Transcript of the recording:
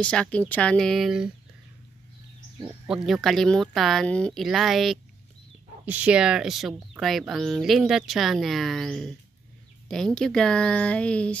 Sa aking channel. Huwag niyo kalimutan i-like, i-share, i-subscribe ang Linda Channel. Thank you, guys.